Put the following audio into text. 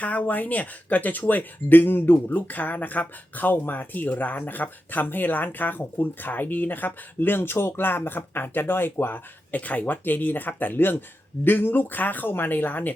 ค้าไว้เนี่ยก็จะช่วยดึงดูดลูกค้านะครับเข้ามาที่ร้านนะครับทำให้ร้านค้าของคุณขายดีนะครับ เรื่องโชคลาภนะครับอาจจะด้อยกว่าไอ้ไข่วัดเจดีย์นะครับ แต่เรื่องดึงลูกค้าเข้ามาในร้านเนี่ย